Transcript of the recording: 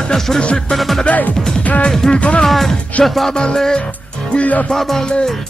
That's what it's in the day. Hey, who gonna lie? Chef family, we are family.